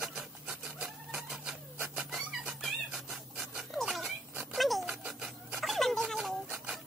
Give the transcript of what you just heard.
Monday. Monday holiday.